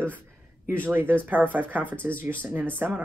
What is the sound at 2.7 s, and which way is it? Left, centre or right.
Speech, right.